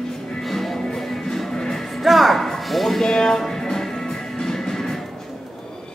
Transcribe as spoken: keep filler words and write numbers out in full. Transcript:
Start. Hold down.